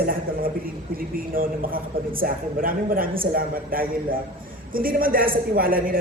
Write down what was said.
Lahat ng mga Pilipino na makakapanood sa akin. Maraming maraming salamat dahil kundi naman dahil sa tiwala nila.